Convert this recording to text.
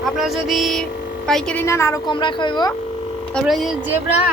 আপনারা যদি পাইকারি নেন আরও কম রাখা হইব। তারপরে এই যে জেব্রা।